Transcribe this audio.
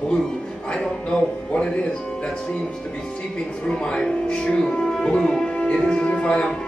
Blue. I don't know what it is that seems to be seeping through my shoe blue. It is as if I am